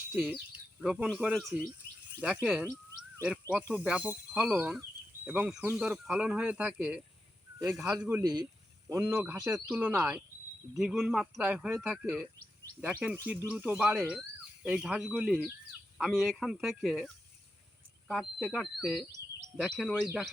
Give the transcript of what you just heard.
রোপণ করেছি। দেখেন এর কত ব্যাপক ফলন এবং সুন্দর ফলন হয়ে থাকে। এই ঘাসগুলি অন্য ঘাসের তুলনায় দ্বিগুণ মাত্রায় হয়ে থাকে। দেখেন কি দ্রুত বাড়ে এই ঘাসগুলি। আমি এখান থেকে কাটতে কাটতে দেখেন ওই দেখা।